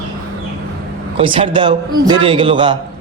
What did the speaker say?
কই ছাড় দাও, দেরি হয়ে গেল গা।